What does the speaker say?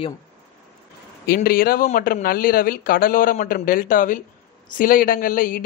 இன்று இரவு மற்றும் நள்ளிரவில் கடலோர மற்றும் டெல்டாவில் சில இடங்களில் இடி.